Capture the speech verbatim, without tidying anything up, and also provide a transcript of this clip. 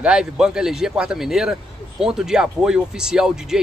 H I V, Banca L G, Quarta Mineira, ponto de apoio oficial D J.